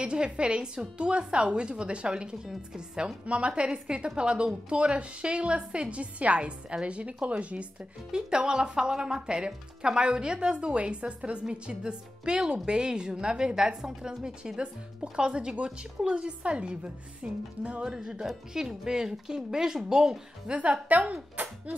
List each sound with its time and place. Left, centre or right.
0.0 s speech: right
2.4 s a woman's voice: centre
3.3 s a woman's voice: right
8.1 s speech: right
17.8 s a woman's voice: centre
20.9 s a woman's voice: right